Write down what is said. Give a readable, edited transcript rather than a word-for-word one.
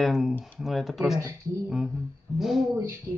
Ну, это просто... Пирожки, булочки.